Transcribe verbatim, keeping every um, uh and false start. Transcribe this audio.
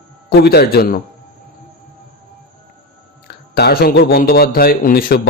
কবিতার জন্য। তারাশঙ্কর বন্দ্যোপাধ্যায় উনিশশো।